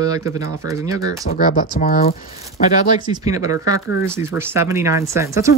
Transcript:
Really like the vanilla frozen yogurt, so I'll grab that tomorrow. My dad likes these peanut butter crackers. These were 79 cents. That's a